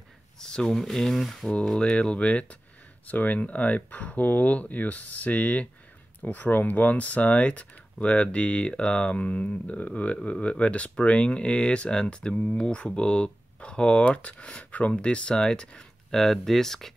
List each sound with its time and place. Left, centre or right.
0.4 s speech: centre
1.8 s speech: left